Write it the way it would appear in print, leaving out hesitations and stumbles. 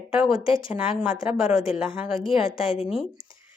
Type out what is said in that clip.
ಕೆಟ್ಟೋಗುತ್ತೆ, ಚೆನ್ನಾಗಿ ಮಾತ್ರ ಬರೋದಿಲ್ಲ. ಹಾಗಾಗಿ ಹೇಳ್ತಾ ಇದ್ದೀನಿ.